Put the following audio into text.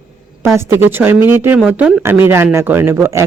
5 থেকে 6 মিনিটের মতন আমি রান্না করে নেব।